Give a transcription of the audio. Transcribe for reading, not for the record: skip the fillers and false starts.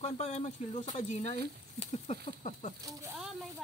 Kuan pa ay magsweldo sa kay Gina eh. Hindi ah, may.